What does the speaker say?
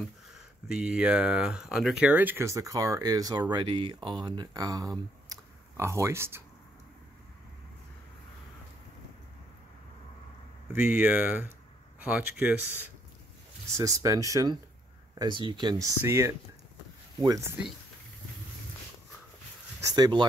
The undercarriage, because the car is already on a hoist. The Hotchkis suspension, as you can see it, with the stabilizer.